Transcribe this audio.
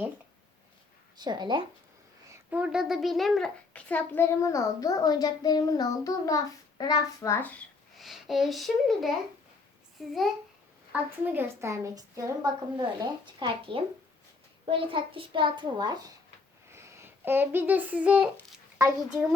Şöyle. Burada da benim kitaplarımın olduğu, oyuncaklarımın olduğu raf var. Şimdi de size atımı göstermek istiyorum. Bakın böyle çıkartayım. Böyle tatlış bir atım var. Bir de size ayıcığımı